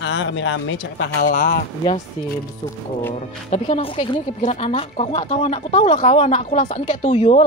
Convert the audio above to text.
Rame-rame cari pahala. Iya sih, bersyukur. Tapi kan aku kayak gini kepikiran anakku. Aku nggak tahu anakku, tahu lah kau anakku lasaknya kayak tuyul.